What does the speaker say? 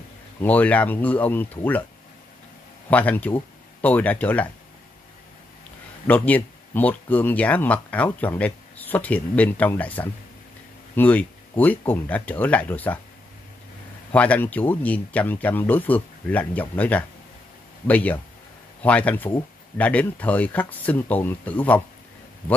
Ngồi làm ngư ông thủ lợi. Hoài thành chủ, tôi đã trở lại. Đột nhiên, một cường giả mặc áo choàng đen xuất hiện bên trong đại sảnh. Người cuối cùng đã trở lại rồi sao? Hoài thành chủ nhìn chằm chằm đối phương, lạnh giọng nói ra. Bây giờ, Hoài thành phủ đã đến thời khắc sinh tồn tử vong.